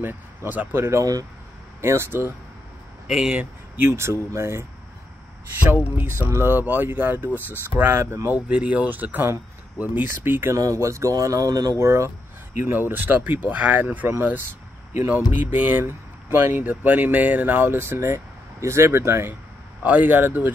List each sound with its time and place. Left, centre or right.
0.5 s speech: right
0.7 s speech: right
3.1 s speech: centre
3.3 s speech: right
5.7 s speech: right
8.5 s speech: centre
10.5 s speech: right
11.8 s speech: right
12.6 s speech: right
19.8 s speech: right